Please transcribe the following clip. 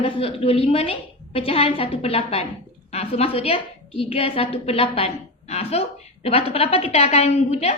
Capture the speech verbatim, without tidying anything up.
Dua lima ni pecahan satu per lapan. Ha, so maksud dia tiga satu per lapan. Ha, so satu per lapan kita akan guna.